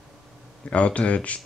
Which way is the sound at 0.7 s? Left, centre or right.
Left.